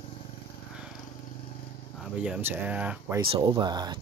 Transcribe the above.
Bây giờ em sẽ quay sổ và.